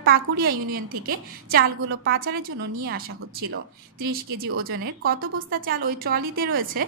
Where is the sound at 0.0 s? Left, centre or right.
Centre.